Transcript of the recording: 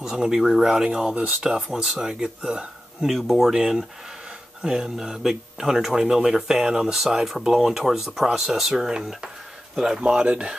I'm going to be rerouting all this stuff once I get the new board in, and a big 120 millimeter fan on the side for blowing towards the processor, and that I've modded.